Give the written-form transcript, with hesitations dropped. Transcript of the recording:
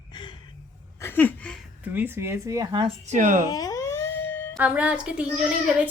তুমি শুয়ে শুয়ে হাসছো। আমরা আজকে তিনজনেই ভেবেছি।